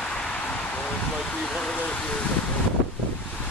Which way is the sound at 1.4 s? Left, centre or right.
Centre.